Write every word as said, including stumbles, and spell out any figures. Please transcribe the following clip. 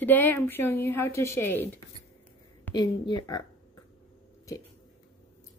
Today I'm showing you how to shade in your art. Okay.